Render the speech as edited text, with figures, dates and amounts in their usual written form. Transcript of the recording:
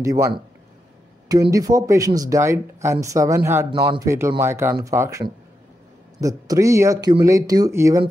21. 24 patients died and 7 had nonfatal myocardial infarction. The 3-year cumulative event